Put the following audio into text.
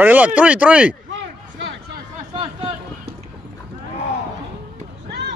Ready, look, 3, 3.